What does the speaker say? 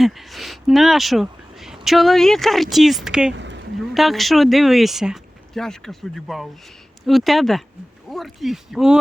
Нашу. Чоловік артистки. Ну, Так що дивися. Тяжка судьба У тебе? у артистів. У.